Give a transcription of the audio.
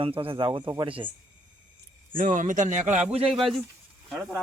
તો છે, જવું તો પડશે. લો, અમે તને નેકળ આબુ છે એ બાજુ. હેડો.